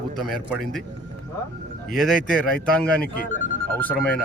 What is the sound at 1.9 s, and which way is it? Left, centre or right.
Speech, centre.